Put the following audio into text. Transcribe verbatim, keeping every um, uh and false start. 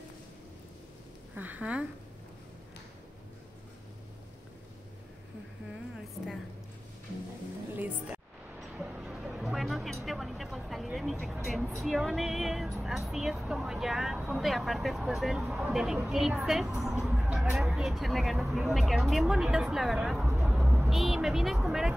Ajá. Ajá, ahí está. Lista. Bueno, gente bonita, pues salí de mis extensiones. Así es como ya, punto y aparte después del, del eclipse. Ahora sí, echarle ganas. Me quedaron bien bonitas, la verdad. Y me vine a comer aquí.